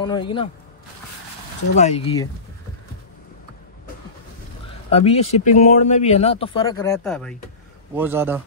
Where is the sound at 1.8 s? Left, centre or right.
Left.